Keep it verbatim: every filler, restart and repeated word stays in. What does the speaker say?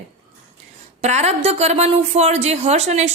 પ્રારબ્ધ કર્મનું ફળ જે હર્ષ અને.